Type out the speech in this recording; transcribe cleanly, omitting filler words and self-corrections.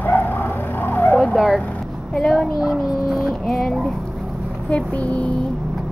So dark. Hello, Nini and Hippie.